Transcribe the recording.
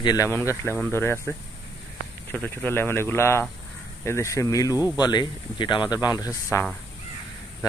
যে লেমন গাছ, লেমন ধরে আছে, ছোট ছোট লেমন। এগুলা এদেশে মিলু বলে, যেটা আমাদের বাংলাদেশের চা।